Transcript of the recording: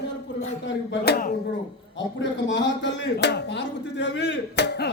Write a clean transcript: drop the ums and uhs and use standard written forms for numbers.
వెళ్తానికి బయలుదేరుతూ ఉంటాడు. అప్పుడు యొక్క మహాతల్లి పార్వతీదేవి.